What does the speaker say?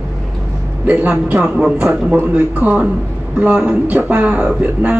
Để làm tròn bổn phận một người con, lo lắng cho ba ở Việt Nam.